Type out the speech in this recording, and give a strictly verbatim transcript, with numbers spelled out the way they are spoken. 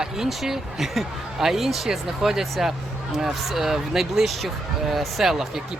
Інші, а інші знаходяться е, в, с- е, в найближчих е, селах, які